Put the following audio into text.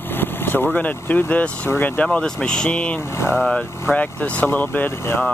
So we're going to do this, we're going to demo this machine, practice a little bit.